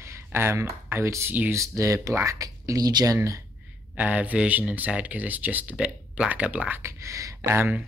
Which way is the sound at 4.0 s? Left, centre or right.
Right.